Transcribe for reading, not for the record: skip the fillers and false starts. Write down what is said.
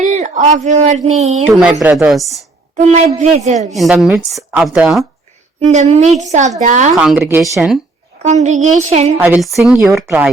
Of your name to my brothers. To my brothers. In the midst of the In the midst of the congregation, congregation, I will sing your praise.